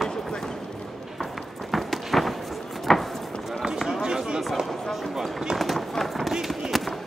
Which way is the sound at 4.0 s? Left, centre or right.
Centre.